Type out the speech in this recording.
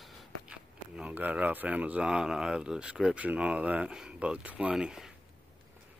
You know, got it off Amazon. I have the description, all that. Buck 20.